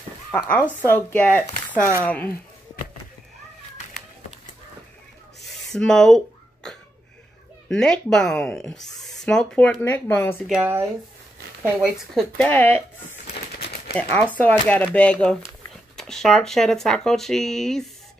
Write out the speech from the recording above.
I also got some smoked neck bones. Smoked pork neck bones, you guys. Can't wait to cook that. And also I got a bag of sharp cheddar taco cheese.